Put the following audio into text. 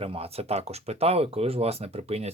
Це також питали, коли ж, власне, припиняться.